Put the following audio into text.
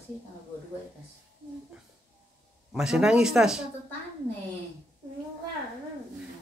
Sih tanggal 22 ya, Tas. Masih nangis, Tas? Catatane.